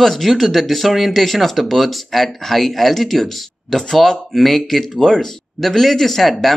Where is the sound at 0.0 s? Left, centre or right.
Centre.